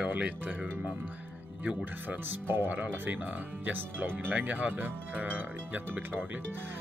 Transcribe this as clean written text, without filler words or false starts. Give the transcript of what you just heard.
Jag lite hur man gjorde för att spara alla fina gästblogginlägg jag hade. Jättebeklagligt.